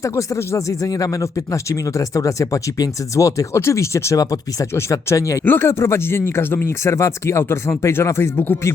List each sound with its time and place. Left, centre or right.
0.0 s speech: left
4.7 s speech: left
5.5 s speech: left